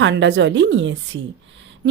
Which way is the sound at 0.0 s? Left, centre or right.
Right.